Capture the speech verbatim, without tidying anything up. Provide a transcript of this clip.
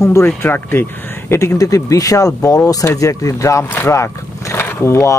সুন্দর এই ট্রাকটি, এটি কিন্তু একটি বিশাল বড় সাইজের একটি ড্রাম ট্রাক। ওয়া।